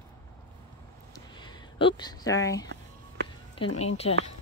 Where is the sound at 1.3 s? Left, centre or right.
Centre.